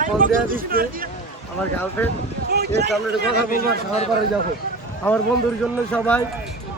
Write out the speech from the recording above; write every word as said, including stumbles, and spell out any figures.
Phone দেওয়া দিচ্ছে আমার গার্লফ্রেন্ড, এর সামনে একটু কথা বলবো আর শহর পাড়ে যাবো। আমার বন্ধুর জন্য সবাই।